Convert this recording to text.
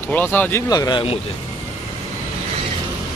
थोड़ा सा अजीब लग रहा है मुझे।